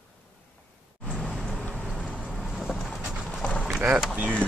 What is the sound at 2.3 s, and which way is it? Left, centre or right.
Vehicle, centre.